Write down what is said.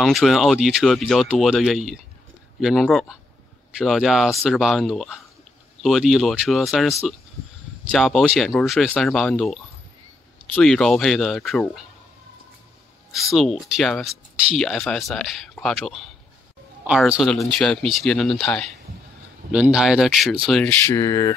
长春奥迪车比较多的原因。原装购，指导价48万多，落地裸车34，加保险购置税38万多，最高配的 Q5，45 TFSI Quattro，20寸的轮圈，米其林的轮胎，轮胎的尺寸是。